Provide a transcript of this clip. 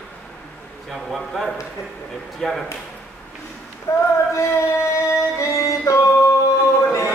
Siang wakar, tiakak.